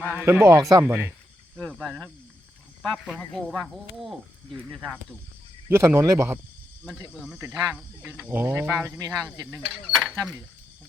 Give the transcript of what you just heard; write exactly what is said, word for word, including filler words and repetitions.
เพิ่นบ่ออกซ้ำบ่นี่ เออไปนะครับปั๊บเปิดห้องโผล่มาโอ้ยืนอยู่สามตู้ อยู่ถนนเลยบ่ครับ มันสิเออมันเป็นทางอยู่ อ๋อ ในป่ามันจะมีทางเส้นหนึ่งซ้ำนี่